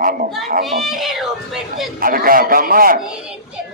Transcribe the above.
ஆமாம் ஆமாம். அதுக்காகத்தாம்மா.